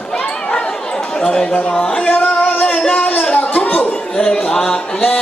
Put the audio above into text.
Kumpu.